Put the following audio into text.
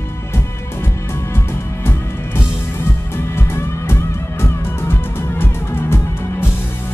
(no speech)